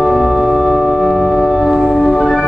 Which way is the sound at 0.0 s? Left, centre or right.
Centre.